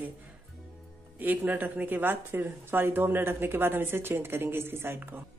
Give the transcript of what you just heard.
1 minute रखने के बाद फिर 2 मिनट रखने के बाद हम इसे चेंज करेंगे इसकी साइड को।